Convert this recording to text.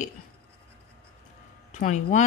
21.